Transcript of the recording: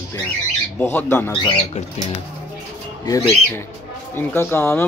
हैं, बहुत दाना ज़ाया करते हैं। ये देखें, इनका काम है।